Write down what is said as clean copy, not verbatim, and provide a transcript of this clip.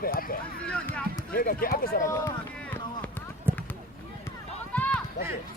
앞에. 걔가 걔 앞에 서라고. 다시.